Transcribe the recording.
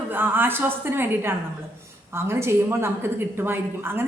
ആശ്വാസത്തിന് വേണ്ടിയിട്ടാണ് നമ്മൾ അങ്ങനെ ചെയ്യുമ്പോൾ നമുക്കിത് കിട്ടുമായിരിക്കും. അങ്ങനെ.